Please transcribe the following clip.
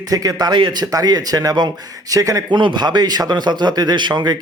থেকে তাড়িয়েছেন এবং সেখানে কোনোভাবেই সাধারণ ছাত্রছাত্রীদের সঙ্গে।